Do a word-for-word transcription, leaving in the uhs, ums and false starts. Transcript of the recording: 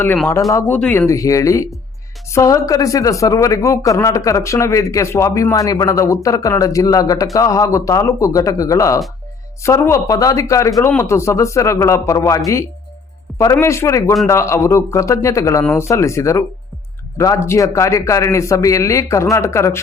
ಮಾಡಲಾಗುವುದು ಎಂದು ಹೇಳಿ ಸಹಕರಿಸಿದ ಸರ್ವರಿಗೂ ಕರ್ನಾಟಕ ರಕ್ಷಣಾ ವೇದಿಕೆ ಸ್ವಾಭಿಮಾನಿ ಬಣದ ಉತ್ತರ ಕನ್ನಡ ಜಿಲ್ಲಾ ಘಟಕ ಹಾಗೂ ತಾಲೂಕು ಘಟಕಗಳ ಸರ್ವ ಪದಾಧಿಕಾರಿಗಳು ಮತ್ತು ಸದಸ್ಯರುಗಳ ಪರವಾಗಿ ಪರಮೇಶ್ವರಿ ಗೊಂಡ ಅವರು ಕೃತಜ್ಞತೆಗಳನ್ನು ಸಲ್ಲಿಸಿದರು. ರಾಜ್ಯ ಕಾರ್ಯಕಾರಿಣಿ ಸಭೆಯಲ್ಲಿ ಕರ್ನಾಟಕ ರಕ್ಷಣಾ.